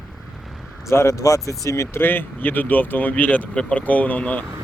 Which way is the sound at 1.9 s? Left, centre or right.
Left.